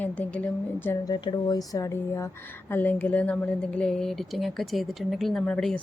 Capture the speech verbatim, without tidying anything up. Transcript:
എന്തെങ്കിലും generated voice add ചെയ്യുക, അല്ലെങ്കിൽ നമ്മളെന്തെങ്കിലും എഡിറ്റിംഗ് ഒക്കെ ചെയ്തിട്ടുണ്ടെങ്കിൽ നമ്മളവിടെ.